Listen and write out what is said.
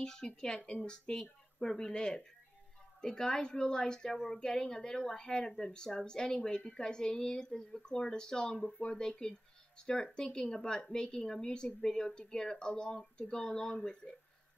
You can't in the state where we live. The guys realized they were getting a little ahead of themselves anyway because they needed to record a song before they could start thinking about making a music video to go along with it.